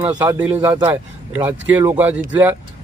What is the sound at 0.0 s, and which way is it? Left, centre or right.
Speech, centre.